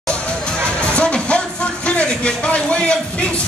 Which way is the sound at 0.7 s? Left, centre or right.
Centre.